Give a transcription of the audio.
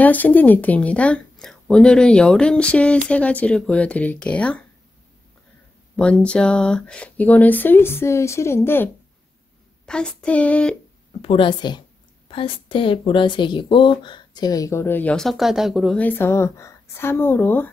신디니트입니다. 오늘은 여름실 세 가지를 보여드릴게요. 먼저 이거는 스위스 실인데 파스텔 보라색이고 제가 이거를 6가닥으로 해서 3호로